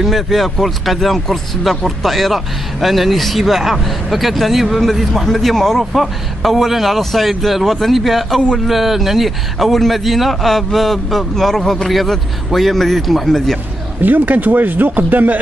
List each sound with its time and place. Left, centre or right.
0.0 s a man's voice: centre
14.0 s speech: right